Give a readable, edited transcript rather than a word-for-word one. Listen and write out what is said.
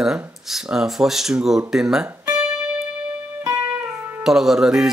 First स्ट्रिङको 10मा तल गरेर।